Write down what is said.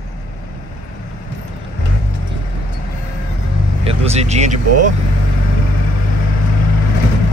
Reduzidinho de boa.